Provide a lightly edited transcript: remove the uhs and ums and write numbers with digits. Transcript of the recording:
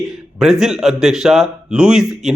Brazil ಅಧ್ಯಕ್ಷ Louis.